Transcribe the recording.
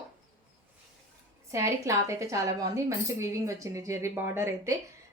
Sari cloth అయితే చాలా బాగుంది, మంచి వీవింగ్ వచ్చింది, జెర్రీ బార్డర్ అయితే.